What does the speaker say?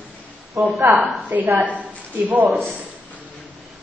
Broke up. They got divorced.